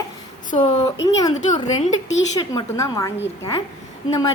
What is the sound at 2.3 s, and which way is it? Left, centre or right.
Speech, centre.